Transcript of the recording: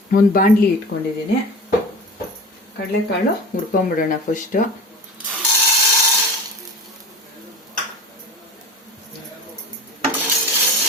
ಒಂದು ಬಾಣಲಿ ಇಟ್ಕೊಂಡಿದ್ದೀನಿ. ಕಡಲೆಕಾಳು ಹುರ್ಕೊಂಬಿಡೋಣ ಫಸ್ಟು.